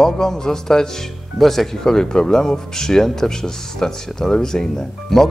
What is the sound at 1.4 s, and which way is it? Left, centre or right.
Speech, centre.